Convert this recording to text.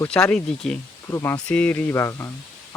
চারিদিকে পুরো বাঁশেরই বাগান।